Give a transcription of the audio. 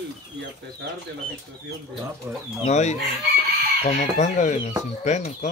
Y a pesar de la situación de... No, pues, no, y como pan, Gabino, sin pena, ¿cómo?